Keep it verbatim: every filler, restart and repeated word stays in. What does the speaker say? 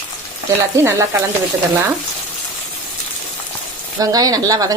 எல்லாத்தையும் நல்லா கலந்து விட்டுக்கலாம். வெங்காயம் நல்லா வதங்க.